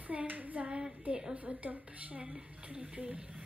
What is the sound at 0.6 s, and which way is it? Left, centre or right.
Speech, right.